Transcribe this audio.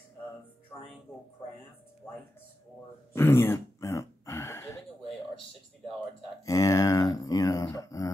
Of Triangle Craft lights or Yeah. We're giving away our $60 tactical And, you know,